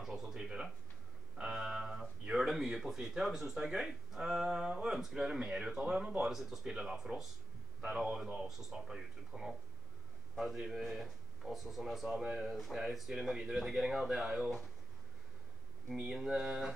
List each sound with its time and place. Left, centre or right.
0.0 s a man's voice: centre
15.9 s speech: centre